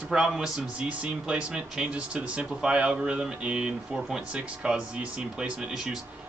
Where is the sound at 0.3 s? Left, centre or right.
Centre.